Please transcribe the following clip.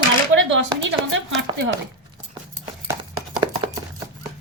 ভালো করে 10 মিনিট আমাকে ফাটতে হবে।